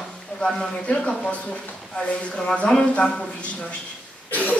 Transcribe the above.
Ogarnął nie tylko posłów, ale i zgromadzoną tam publiczność.